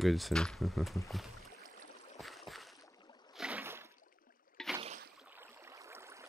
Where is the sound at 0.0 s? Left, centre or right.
Centre.